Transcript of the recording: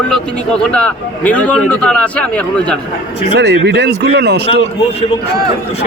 তিনি কতটা মেরুদণ্ড তার আছে আমি এখনো জানি না। স্যার, এভিডেন্সগুলো নষ্ট। ঘোষ এবং সুখেন্দু।